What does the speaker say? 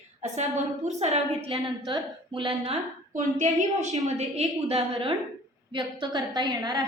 असा भरपूर सराव घेतल्यानंतर मुलांना कोणत्याही भाषेमध्ये एक उदाहरण व्यक्त करता येणार आहे.